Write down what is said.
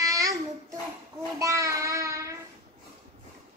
മുത്തുക്കുട.